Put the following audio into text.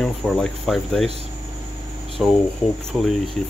For like 5 days. So hopefully he